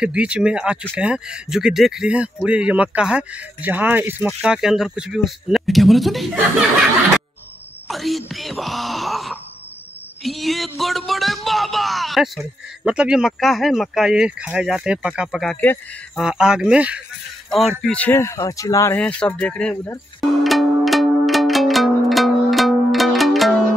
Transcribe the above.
के बीच में आ चुके हैं, जो कि देख रहे हैं पूरे ये मक्का है, जहाँ इस मक्का के अंदर कुछ भी क्या बोला तूने? अरे देवा, ये गड़बड़ है बाबा। सॉरी, मतलब ये मक्का है, मक्का ये खाए जाते हैं पका पका के आग में। और पीछे चिल्ला रहे हैं, सब देख रहे हैं उधर।